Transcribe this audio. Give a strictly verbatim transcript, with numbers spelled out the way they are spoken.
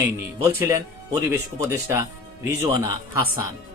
বলছিলেন পরিবেশ উপদেষ্টা রিজওয়ানা হাসান।